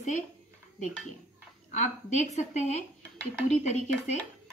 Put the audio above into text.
से देखिए, आप देख सकते हैं कि पूरी तरीके से।